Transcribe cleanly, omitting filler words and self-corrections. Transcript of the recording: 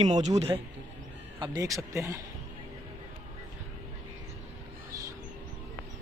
मौजूद है, आप देख सकते हैं।